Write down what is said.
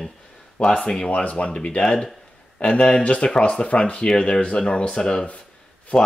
Last thing you want is one to be dead. And then just across the front here, there's a normal set of